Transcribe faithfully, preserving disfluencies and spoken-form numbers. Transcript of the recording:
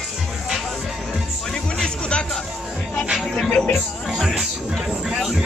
O Niguniscu, dacă.